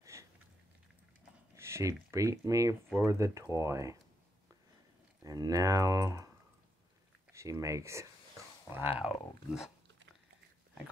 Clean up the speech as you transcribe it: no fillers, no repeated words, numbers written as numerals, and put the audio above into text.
She beat me for the toy. And now she makes clouds. I